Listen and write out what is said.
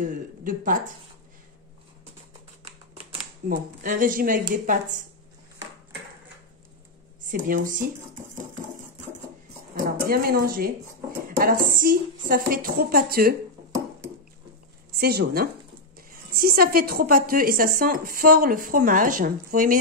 De pâtes. Bon, un régime avec des pâtes, c'est bien aussi. Alors, bien mélanger. Alors, si ça fait trop pâteux, c'est jaune, hein. Si ça fait trop pâteux et ça sent fort le fromage, faut aimer.